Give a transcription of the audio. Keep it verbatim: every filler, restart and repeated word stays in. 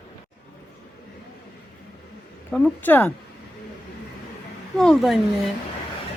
Pamukcan. Ne oldu anne?